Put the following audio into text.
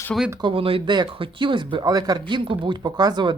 Швидко воно йде, як хотілося би, але картинку будуть показувати.